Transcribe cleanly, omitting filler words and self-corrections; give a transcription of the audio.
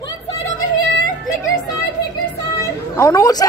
One side over here. Pick your side, pick your side. I don't know what's